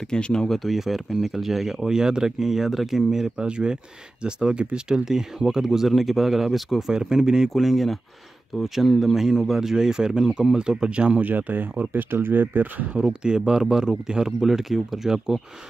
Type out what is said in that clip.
खींचना होगा तो ये फायर पिन निकल जाएगा। और याद रखें मेरे पास जो है ज़स्तावा की पिस्टल थी, वक्त गुजरने के बाद अगर आप इसको फायर पिन भी नहीं खोलेंगे ना तो चंद महीनों बाद जो है ये फायर पिन मुकम्मल तौर पर जाम हो जाता है और पिस्टल जो है फिर रुकती है, बार बार रुकती है। हर बुलेट के ऊपर जो आपको।